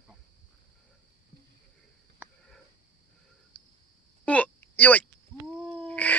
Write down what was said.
うわ、やばい。